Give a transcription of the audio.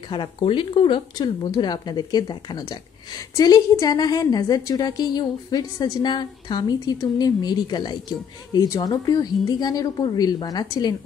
খারাপ করলেন গৌরব, চলুন বন্ধুরা আপনাদেরকে দেখানো যাক। চলে হি জানা হ্যায় নজর চুরা কে ইউঁ ফির সজনা থামি থি তুমনে মেরি কালাই কিউ, এই জনপ্রিয় হিন্দি গানের ওপর রিল বানাচ্ছিলেন।